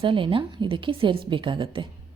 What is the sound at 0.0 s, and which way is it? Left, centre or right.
A woman's voice, centre.